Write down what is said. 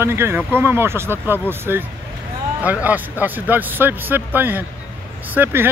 Ninguém não. Como eu mostro a cidade para vocês, a cidade sempre está sempre em.